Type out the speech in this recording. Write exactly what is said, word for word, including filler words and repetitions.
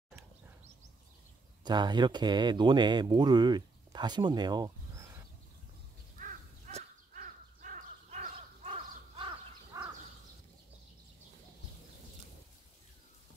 자, 이렇게 논에 모를 다 심었네요.